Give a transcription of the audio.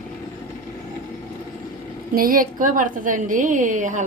నెయ్యి ఎక్కువ పడుతుందండి.